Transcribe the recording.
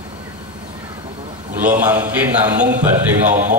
Kula mangke namung badhe ngomong.